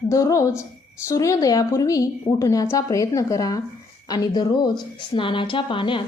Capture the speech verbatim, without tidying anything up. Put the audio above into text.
दररोज सूर्योदयापूर्वी उठण्याचा प्रयत्न करा आणि दररोज स्नानाच्या पाण्यात.